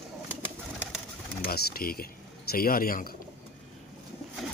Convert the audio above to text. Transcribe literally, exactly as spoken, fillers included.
बस ठीक है, सही आ रही है आँख।